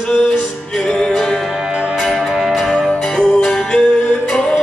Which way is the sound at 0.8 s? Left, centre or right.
Centre.